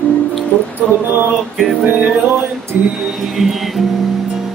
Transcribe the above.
Por todo lo que veo en ti.